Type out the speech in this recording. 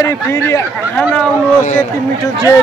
फेरि आउनुहोस्, यति मिठो।